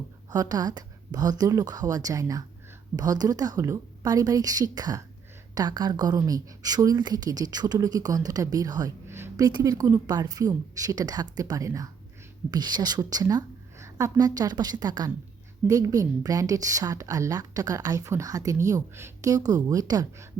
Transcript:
হঠাৎ ভদ্রলোক হওয়া যায় না। ভদ্রতা হলো পারিবারিক শিক্ষা। টাকার গরমে শরীর থেকে যে ছোটলোকি গন্ধটা বের হয়, পৃথিবীর কোনো পারফিউম সেটা ঢাকতে পারে না। বিশ্বাস হচ্ছে না? আপনার চারপাশে তাকান, দেখবেন ব্র্যান্ডেড শার্ট আর লাখ টাকার আইফোন হাতে নিয়েও কেউ কেউ ওয়েটার।